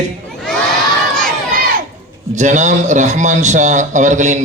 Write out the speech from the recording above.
ஜனாப் ரஹ்மான் ஷா அவர்களின்.